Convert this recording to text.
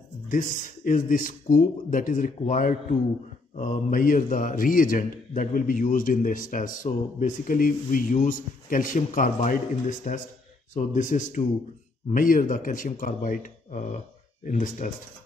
This is the scoop that is required to measure the reagent that will be used in this test. So basically we use calcium carbide in this test. So this is to measure the calcium carbide in this test.